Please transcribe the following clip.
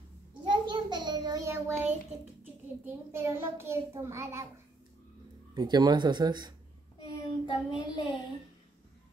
Yo siempre le doy agua a este chiquitín, pero no quiere tomar agua. ¿Y qué más haces? También le.